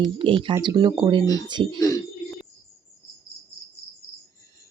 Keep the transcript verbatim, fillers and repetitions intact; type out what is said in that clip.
এই কাজগুলো করে নিচ্ছি।